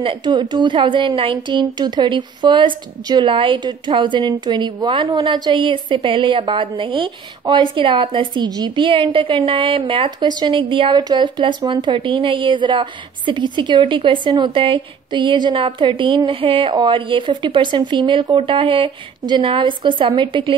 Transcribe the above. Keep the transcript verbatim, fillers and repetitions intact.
two thousand nineteen to thirty first July two thousand twenty one होना चाहिए, इससे पहले या बाद नहीं। और इसके अलावा अपना सी G P A enter करना है। मैथ क्वेश्चन एक दिया हुआ, twelve plus one thirteen है, ये ज़रा सिक्योरिटी क्वेश्चन होता है, तो ये जनाब थर्टीन है और ये fifty percent female quota है जनाब। इसको सबमिट पे क्लिक।